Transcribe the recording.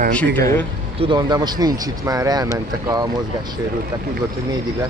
Sütő. Igen. Tudom, de most nincs itt már, elmentek a mozgássérültek, úgy volt, hogy 4-ig lesz.